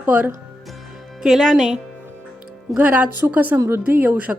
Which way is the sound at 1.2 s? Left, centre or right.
Centre.